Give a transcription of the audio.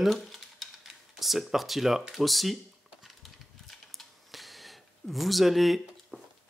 Cette partie-là aussi. Vous allez